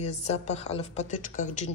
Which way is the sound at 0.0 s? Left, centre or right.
Left.